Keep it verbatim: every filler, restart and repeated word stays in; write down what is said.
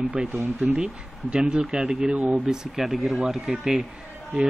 అయితే ఉంటుంది. General category, OBC category వారికి అయితే.